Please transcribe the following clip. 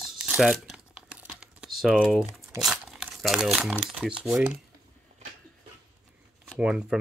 Set. So gotta open this way. One from